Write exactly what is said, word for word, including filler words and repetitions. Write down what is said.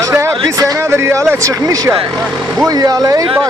İşte bir senedir ihale çıkmış ya. Bu ihaleyi bak.